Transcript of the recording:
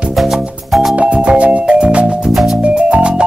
(no speech)